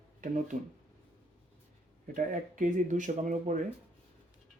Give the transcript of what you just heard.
এটা নতুন। এটা 1 কেজি 200 গ্রামের উপরে।